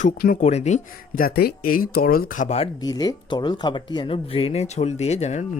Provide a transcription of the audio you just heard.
শুকনো করে দিই, যাতে এই তরল খাবার দিলে তরল খাবারটি যেন ড্রেনেজ হোল দিয়ে যেন।